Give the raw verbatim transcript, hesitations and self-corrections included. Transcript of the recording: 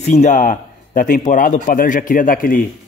Fim da, da temporada, o Padrão já queria dar aquele